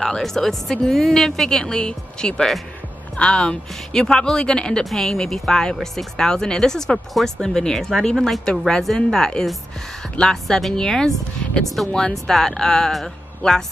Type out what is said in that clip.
So it's significantly cheaper. You're probably gonna end up paying maybe 5,000 or 6,000, and this is for porcelain veneers, not even like the resin that is last 7 years. It's the ones that last